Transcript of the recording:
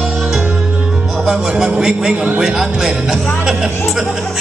Wait, wait, wait, hang on, wait, I'm playing it now.